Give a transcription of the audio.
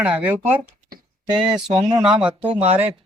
Highway ઉપર. તે સોંગનું નામ હતું મારે.